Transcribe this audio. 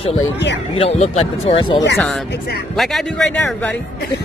Yeah. You don't look like the tourist all the time. Exactly. Like I do right now, everybody.